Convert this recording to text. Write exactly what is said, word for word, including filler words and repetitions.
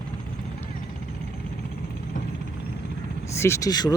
সৃষ্টির শুরু।